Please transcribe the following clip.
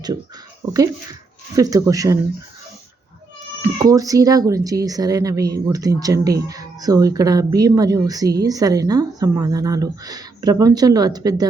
Okay, fifth question, కోర్సీరా గురించి సరైనవి గుర్తించండి. సో ఇక్కడ బి మరియు సి సరైన సమాధానాలు. ప్రపంచంలో అతిపెద్ద